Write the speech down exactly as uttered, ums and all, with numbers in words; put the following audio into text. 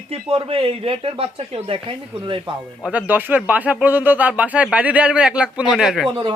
ইতিপূর্বে এই রেটের বাচ্চা কেউ দেখায়নি, কোনোটাই পাবে না। অর্থাৎ দর্শকের বাসা পর্যন্ত তার বাসায় বাইরে দিয়ে আসবেন, এক লাখ পনেরো নিয়ে আসবেন। পনেরো।